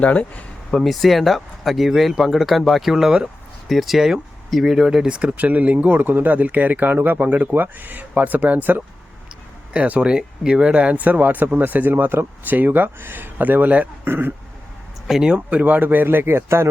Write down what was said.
ആണ്. അപ്പോൾ മിസ് ചെയ്യേണ്ട. ആ ഗിവേയിൽ പങ്കെടുക്കാൻ ബാക്കിയുള്ളവർ തീർച്ചയായും ഈ വീഡിയോയുടെ ഡിസ്ക്രിപ്ഷനിൽ ലിങ്ക് കൊടുക്കുന്നുണ്ട്, അതിൽ കയറി കാണുക, പങ്കെടുക്കുക. WhatsApp answer, sorry, ഗിവേയുടെ answer WhatsApp മെസ്സേജിൽ മാത്രം ചെയ്യുക. അതേപോലെ ഇനിയും ഒരുപാട് പേരിലേക്ക് എത്താനുണ്ട്.